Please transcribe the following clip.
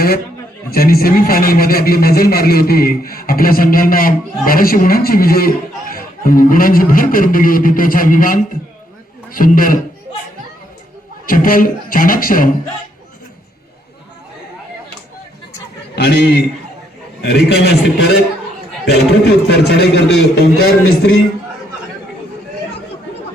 ज्यांनी सेमीफायनल मध्ये आपली मजल मारली होती, आपल्या संघांना बऱ्याचशी गुणांची भर करून दिली होती, तोचा विवांत. सुंदर चपल चाणाक्ष. आणि रिकामी असते परत त्याला प्रत्युत्तर चढाई करतोय ओंकार मिस्त्री.